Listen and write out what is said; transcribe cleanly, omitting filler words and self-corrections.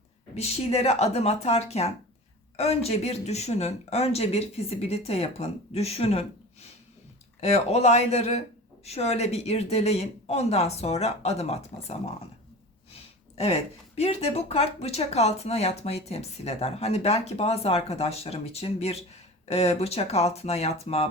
Bir şeylere adım atarken önce bir düşünün, önce bir fizibilite yapın, düşünün. Olayları şöyle bir irdeleyin, ondan sonra adım atma zamanı. Evet, bir de bu kart bıçak altına yatmayı temsil eder. Hani belki bazı arkadaşlarım için bir bıçak altına yatma,